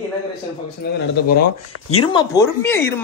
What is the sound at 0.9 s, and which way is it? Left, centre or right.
Speech, left.